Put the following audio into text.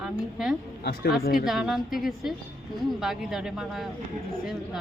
আমি হ্যাঁ, আজকে ধান আনতে গেছে, বাগিদারে মারা দিছে।